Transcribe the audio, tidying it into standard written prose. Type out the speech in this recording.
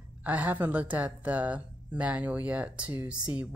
I haven't looked at the manual yet to see